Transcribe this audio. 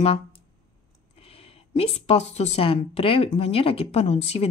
Mi sposto sempre in maniera che poi non si vede.